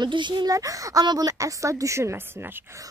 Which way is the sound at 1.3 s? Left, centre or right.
Right.